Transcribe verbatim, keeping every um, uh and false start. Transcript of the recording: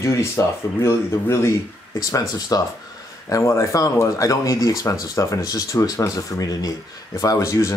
Duty stuff, the really, the really expensive stuff. And what I found was I don't need the expensive stuff, and it's just too expensive for me to need. If I was using